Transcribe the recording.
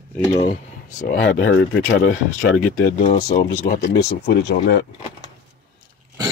You know, so I had to hurry up and try to get that done. So I'm just gonna have to miss some footage on that.